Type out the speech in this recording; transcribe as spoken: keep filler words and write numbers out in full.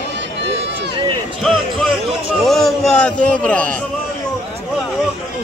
Kako je Duman Ova dobra. Zavario ovu ogradu.